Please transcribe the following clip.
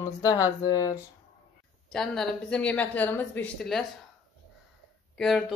Da hazır. Canlarım, bizim yemeklerimiz piştiler. Gördüğünüz.